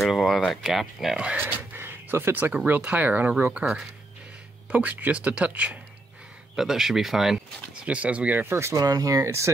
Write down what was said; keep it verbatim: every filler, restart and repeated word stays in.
Rid of a lot of that gap now. So it fits like a real tire on a real car. Pokes just a touch, but that should be fine. So just as we get our first one on here, it's sitting.